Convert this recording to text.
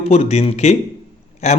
উপর দিনকে।